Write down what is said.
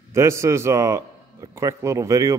This is a quick little video.